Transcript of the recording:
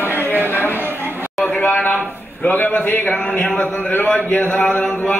சிவானாம் லோகவசீகரம் புண்ணியம் வசம் திரிலோக்கிய சாதனம்.